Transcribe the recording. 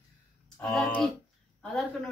आधार।